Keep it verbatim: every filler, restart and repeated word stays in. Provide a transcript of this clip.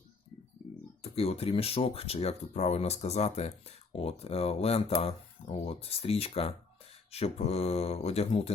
Такий от ремішок, чи як тут правильно сказати, от, е, лента, от, стрічка, щоб е, одягнути.